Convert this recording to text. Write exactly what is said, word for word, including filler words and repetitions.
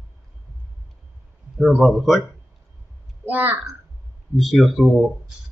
You know what it looks like? Yeah. You see this little.